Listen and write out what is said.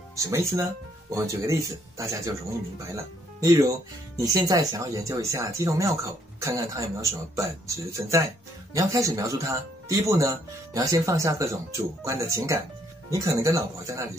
什么意思呢？我们举个例子，大家就容易明白了。例如，你现在想要研究一下基隆庙口，看看它有没有什么本质存在。你要开始描述它，第一步呢，你要先放下各种主观的情感。你可能跟老婆在那里。